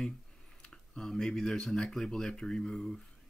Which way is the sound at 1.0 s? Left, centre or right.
Centre.